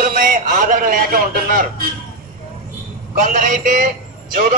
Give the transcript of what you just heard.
ఆదరణ లేక ఉంటున్నారు. కొందరైతే జూదం.